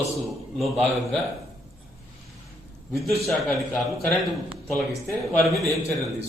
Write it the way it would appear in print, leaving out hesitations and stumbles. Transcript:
లో భాగంగా విద్యుత్ శాఖ అధికారులు కరెంటు తొలగిస్తే వారి మీద ఏం చర్యలు తీసుకుంటారు?